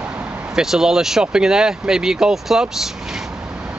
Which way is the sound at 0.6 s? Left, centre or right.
Centre.